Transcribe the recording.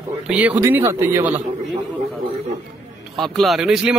तो ये खुद ही नहीं खाते ये वाला? तो आप खिला रहे हो ना, इसलिए मैं।